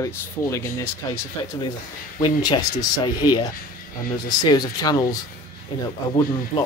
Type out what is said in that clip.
It's falling in this case. Effectively, the windchest is, say, here, and there's a series of channels in a wooden block.